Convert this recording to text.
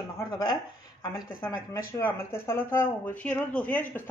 النهارده بقى عملت سمك مشوي وعملت سلطة وفي رز وفي عيش، بس.